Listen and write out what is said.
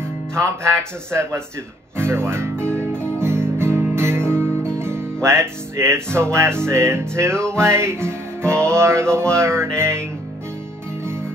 Tom Paxton said, let's do the third one. It's a lesson too late for the learning.